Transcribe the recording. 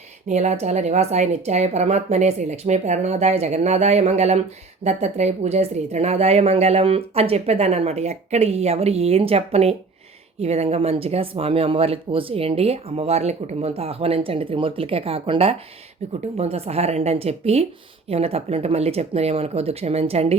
నీలాచల నివాసాయ నిత్యాయ పరమాత్మనే శ్రీ లక్ష్మీ ప్రణాదాయ జగన్నాథాయ మంగళం, దత్తాత్రేయ పూజ శ్రీ త్రినాథాయ మంగళం అని చెప్పేదాన్ని అనమాట. ఎక్కడ ఎవరు ఏం చెప్పని ఈ విధంగా మంచిగా స్వామి అమ్మవార్లకి పూజ చేయండి. అమ్మవారిని కుటుంబంతో ఆహ్వానించండి. త్రిమూర్తులకే కాకుండా మీ కుటుంబంతో సహా రండి అని చెప్పి, ఏమైనా తప్పులుంటే మళ్ళీ చెప్తున్నాను, ఏమనుకోవద్దు, క్షమించండి.